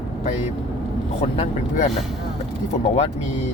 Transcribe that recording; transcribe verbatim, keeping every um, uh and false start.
ไปคนนั่งเป็นเพื่อนอะที่ฝนบอกว่ามี